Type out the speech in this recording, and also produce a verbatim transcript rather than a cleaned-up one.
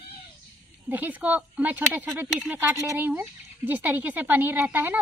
देखिए इसको मैं छोटे छोटे पीस में काट ले रही हूँ, जिस तरीके से पनीर रहता है ना।